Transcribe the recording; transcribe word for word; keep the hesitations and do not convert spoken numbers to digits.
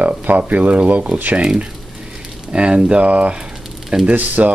A popular local chain, and uh, and this uh,